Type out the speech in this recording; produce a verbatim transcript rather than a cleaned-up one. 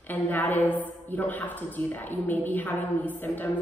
And that is, you don't have to do that. You may be having these symptoms.